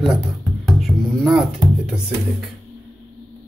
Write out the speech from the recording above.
פלטה שמונעת את הסדק.